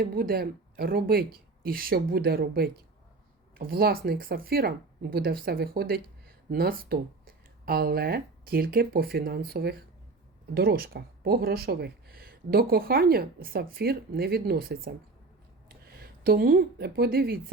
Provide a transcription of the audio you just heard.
Буде робити і що буде робити власник сапфіра, буде все виходить на 100. Але тільки по фінансових дорожках, по грошових. До кохання сапфір не відноситься. Тому подивіться.